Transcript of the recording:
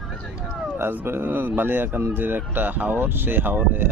বালিয়াকান্দির একটা হাওর, সেই হাওরে।